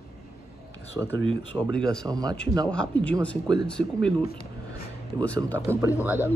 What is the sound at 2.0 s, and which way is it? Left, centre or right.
Speech, centre.